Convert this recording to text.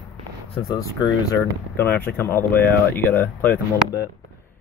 Since those screws don't actually come all the way out, you gotta play with them a little bit.